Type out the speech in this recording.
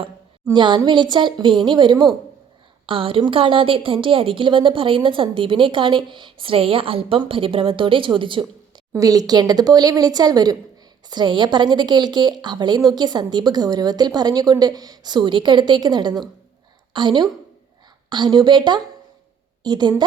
ഞാൻ വിളിച്ചാൽ വേണി വരുമോ? ആരും കാണാതെ തന്റെ അരികിൽ വന്ന് പറയുന്ന സന്ദീപിനെ കാണെ ശ്രേയ അല്പം പരിഭ്രമത്തോടെ ചോദിച്ചു. വിളിക്കേണ്ടതുപോലെ വിളിച്ചാൽ വരും. ശ്രേയ പറഞ്ഞത് കേൾക്കെ അവളെ നോക്കി സന്ദീപ് ഗൗരവത്തിൽ പറഞ്ഞുകൊണ്ട് സൂര്യക്കടുത്തേക്ക് നടന്നു. അനു, അനുപേട്ട, ഇതെന്താ?